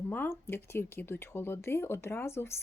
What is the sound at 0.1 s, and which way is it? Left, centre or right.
Speech, left.